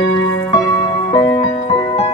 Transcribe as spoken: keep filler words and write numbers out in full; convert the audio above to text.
(no speech)